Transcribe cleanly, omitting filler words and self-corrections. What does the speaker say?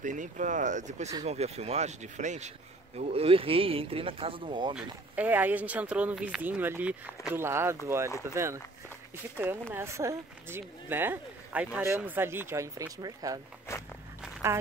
Tem nem pra... Depois vocês vão ver a filmagem de frente. Eu errei, entrei na casa do homem. É, aí a gente entrou no vizinho ali do lado, olha, tá vendo? E ficamos nessa de, né? Aí Nossa. Paramos ali, que ó, em frente ao mercado.